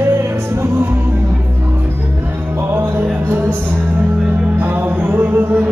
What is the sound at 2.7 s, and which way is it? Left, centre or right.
Music, right.